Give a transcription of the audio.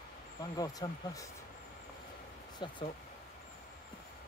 Vango Tempest set up.